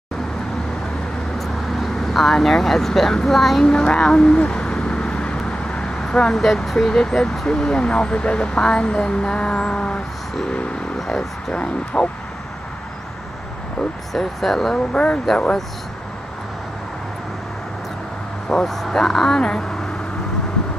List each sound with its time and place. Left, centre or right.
1.4 s speech: centre
3.6 s speech: centre
4.4 s a sound: centre
5.7 s vehicle: left
6.3 s speech: centre
11.1 s speech: centre
14.1 s speech: centre
14.9 s speech: left
18.5 s speech: centre